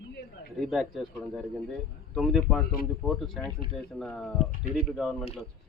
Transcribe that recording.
రీబ్యాక్ చేసుకోవడం జరిగింది. 9.9 కోట్లు శాంక్షన్ చేసిన టీడీపీ గవర్నమెంట్లో.